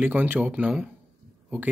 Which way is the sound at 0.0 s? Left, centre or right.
Right.